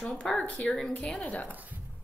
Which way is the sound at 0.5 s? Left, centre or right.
Centre.